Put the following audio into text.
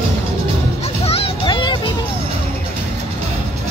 Right here, baby.